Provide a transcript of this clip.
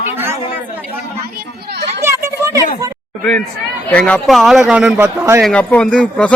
Friends, எங்க அப்பா ஆளை காணும்னு பார்த்தா எங்க அப்பா வந்து.